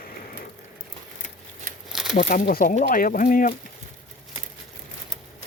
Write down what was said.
บ่ต่ำกว่า200ครับครั้งนี้ครับ